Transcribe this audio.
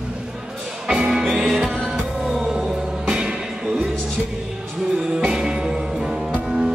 And I know this change will come.